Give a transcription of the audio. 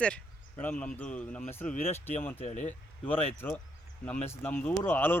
Sir. Madam, ನಮ್ಮ ಹೆಸರು Veeresh TM ಅಂತ ಹೇಳಿ, ಯುವ ರೈತರು. ನಮ್ಮ ಊರು ಆಲೂರು.